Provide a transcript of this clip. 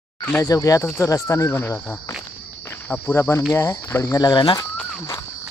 मैं जब गया था तो रास्ता नहीं बन रहा था, अब पूरा बन गया है, बढ़िया लग रहा है ना।